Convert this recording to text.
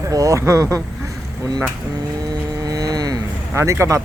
ผม คุณนะ อันนี้ก็มา